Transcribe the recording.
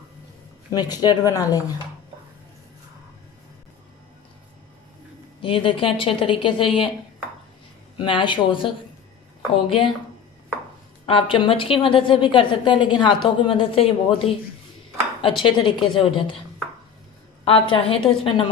Mixture बना लेंगे। ये देखें अच्छे तरीके से ये मैश हो गया। आप चम्मच की मदद से भी कर सकते हैं, लेकिन हाथों की मदद से ये बहुत ही अच्छे तरीके से हो जाता है। आप चाहें तो इसमें नमक।